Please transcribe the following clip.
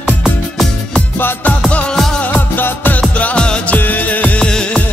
Fata tot la tată trage.